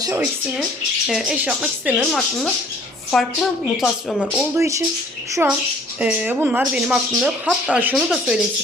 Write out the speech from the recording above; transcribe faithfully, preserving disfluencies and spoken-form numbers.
O ikisini e, eş yapmak istemiyorum. Aklımda farklı mutasyonlar olduğu için şu an e, bunlar benim aklımda yok. Hatta şunu da söyleyeyim size.